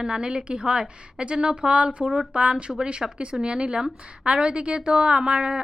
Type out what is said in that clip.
না নিলে কি হয়? এজন্য ফল ফ্রুট পান সুপারি সব কিছু নিয়ে নিলাম। আর ওইদিকে তো আমার